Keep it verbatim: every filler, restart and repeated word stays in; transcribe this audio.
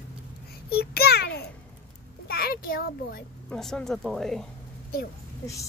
You got it. Is that a girl or boy? This one's a boy. Ew. You're